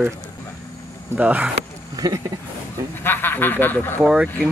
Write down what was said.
We got the pork in.